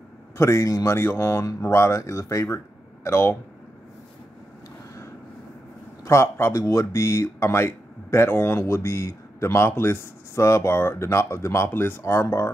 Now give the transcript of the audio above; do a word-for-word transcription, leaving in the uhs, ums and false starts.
Putting any money on Murata is a favorite at all. Prop probably would be, I might bet on would be Demopoulos sub or Demopoulos armbar.